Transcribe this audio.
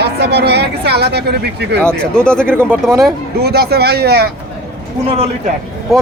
বাচ্চা বড় হয়ে গেছে, আলাদা করে বিক্রি করে। আচ্ছা, দুধ আছে কিরকম বর্তমানে? দুধ আছে ভাই 15 লিটার।